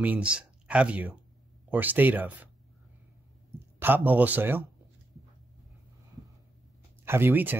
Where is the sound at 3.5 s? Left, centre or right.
Centre.